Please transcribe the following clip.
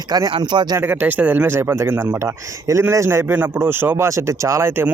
కానీ అన్ఫార్చునేట్గా taste elimination అయిపోవడం జరిగిందనమాట. ఎలిమినేషన్ అయిపోయినప్పుడు శోభా శెట్టి చాలా అయితే.